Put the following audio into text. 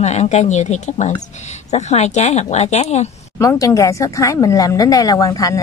Mà ăn cay nhiều thì các bạn sắc 2 trái hoặc 3 trái ha. Món chân gà sốt Thái mình làm đến đây là hoàn thành.